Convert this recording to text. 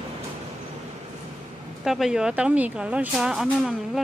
Tau pais yuav taub mis kom loj zog, ob hnub no nws loj.